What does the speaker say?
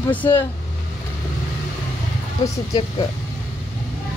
不是，不是这个。